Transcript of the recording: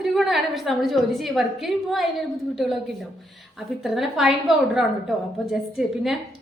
ഒരു ഗുണമാണ്. പക്ഷെ നമ്മൾ ജോലി ചെയ്യും, വർക്ക് ചെയ്യുമ്പോൾ അതിനൊരു ബുദ്ധിമുട്ടുകളൊക്കെ ഉണ്ടാവും. അപ്പോൾ ഇത്ര നല്ല ഫൈൻ പൗഡറാണ് കേട്ടോ. അപ്പോൾ ജസ്റ്റ് പിന്നെ.